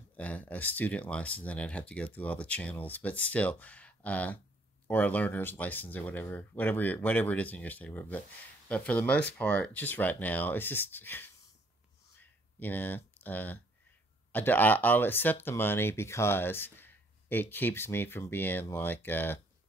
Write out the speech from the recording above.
A student license, then I'd have to go through all the channels, but still, or a learner's license or whatever it is in your state. But for the most part, just right now, it's just, you know, I'll accept the money because it keeps me from being like